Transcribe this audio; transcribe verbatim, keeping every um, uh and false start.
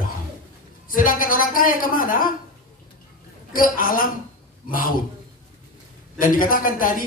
Sedangkan orang kaya kemana? Ke alam maut. Dan dikatakan tadi.